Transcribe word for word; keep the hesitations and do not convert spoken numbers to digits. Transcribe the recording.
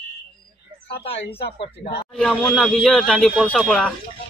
ଖାତା ହିସାବ করছি। ଆଜ୍ଞା, ମୋର୍ ନାଁ ବିଜୟ ତାଣ୍ଡି, ପଲସାପଡ଼ା।